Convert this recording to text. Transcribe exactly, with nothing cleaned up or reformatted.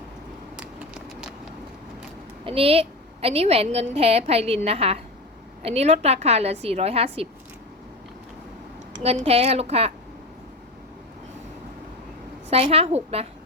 อันนี้อันนี้แหวนเงินแท้ไพลินนะคะ อันนี้ลดราคาเหลือ สี่ร้อยห้าสิบ เงินแท้ค่ะลูกค้า ไซส์ห้าหกนะ